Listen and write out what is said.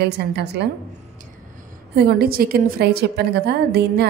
అంటే అసలు. ఇదిగోండి చికెన్ ఫ్రై చెప్పాను కదా, దీన్ని.